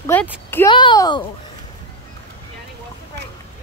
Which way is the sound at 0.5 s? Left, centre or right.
Centre.